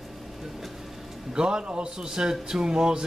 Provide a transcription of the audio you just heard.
God also said to Moses.